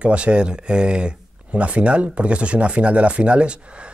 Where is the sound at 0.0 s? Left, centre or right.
Right.